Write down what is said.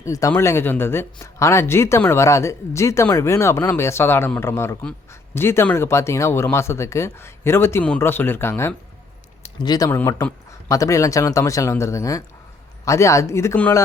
Tamil language வந்தது. ஆனால் ஜீ தமிழ் வராது. ஜீ தமிழ் வேணும் அப்படின்னா நம்ம எக்ஸ்ட்ரா தான் ஆர்டர் பண்ணுற மாதிரி இருக்கும். ஜீ தமிழுக்கு பார்த்தீங்கன்னா ஒரு மாதத்துக்கு 23 ரூபா சொல்லியிருக்காங்க ஜீ தமிழுக்கு மட்டும். மற்றபடி எல்லா சேனலும் தமிழ் சேனல் வந்துடுதுங்க. அதே அது இதுக்கு முன்னால்.